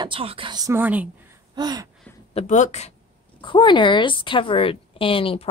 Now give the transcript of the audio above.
Talk this morning. The book corners covered any